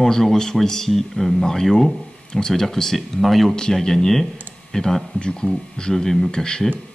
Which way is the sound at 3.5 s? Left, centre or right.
Centre.